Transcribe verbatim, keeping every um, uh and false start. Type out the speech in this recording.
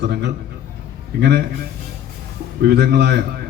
പ്രവർത്തനങ്ങൾ, ഇങ്ങനെ വിവിധങ്ങളായ.